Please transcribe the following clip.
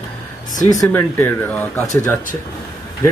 শ্রী সিমেন্টের কাছে যাচ্ছে।